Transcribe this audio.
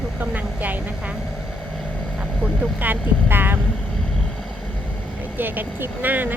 ทุกกำลังใจนะคะ ขอบคุณทุกการติดตาม ไว้เจอกันคลิปหน้านะ